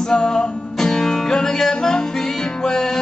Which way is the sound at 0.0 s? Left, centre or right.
Centre.